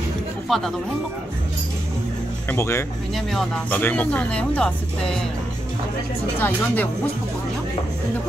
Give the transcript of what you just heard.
오빠, 나 너무 행복해. 행복해? 왜냐면 나 11년 나도 행복해. 전에 혼자 왔을 때 진짜 이런 데 오고 싶었거든요. 근데.